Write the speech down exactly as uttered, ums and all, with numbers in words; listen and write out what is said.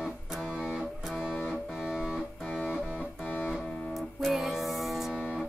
With.